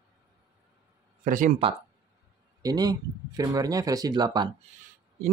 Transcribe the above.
Versi 4. Ini firmware-nya versi 8. Ini.